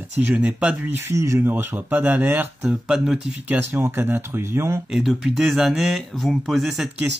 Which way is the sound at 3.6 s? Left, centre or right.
Right.